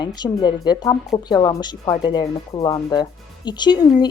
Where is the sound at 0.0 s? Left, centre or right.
Centre.